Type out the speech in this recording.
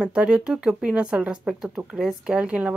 Comentario, ¿tú qué opinas al respecto? ¿Tú crees que alguien la va